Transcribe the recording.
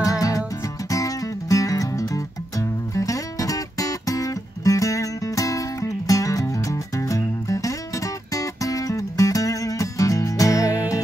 (no speech)